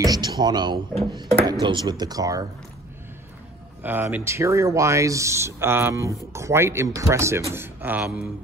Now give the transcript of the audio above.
Tonneau that goes with the car. Interior-wise, quite impressive.